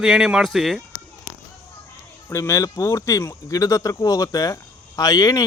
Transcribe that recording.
ಏಣಿ ಮಾಡಿಸಿ ನೋಡಿ, ಮೇಲೆ ಪೂರ್ತಿ ಗಿಡದ ಹತ್ರಕ್ಕೂ ಹೋಗುತ್ತೆ ಆ ಏಣಿ.